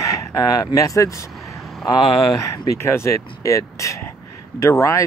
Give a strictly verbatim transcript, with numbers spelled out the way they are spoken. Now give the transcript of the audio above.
uh, methods uh, because it, it derives.